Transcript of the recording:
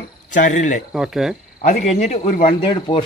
ചരല്. Okay. അത് കഴിഞ്ഞിട്ട് ഒരു 1/3 പോർഷൻ.